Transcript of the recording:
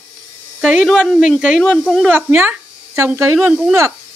Cấy luôn, mình cấy luôn cũng được nhá. Trồng cấy luôn cũng được.